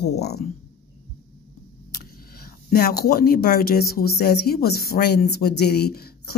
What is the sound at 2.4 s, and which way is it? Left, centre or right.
Speech, left.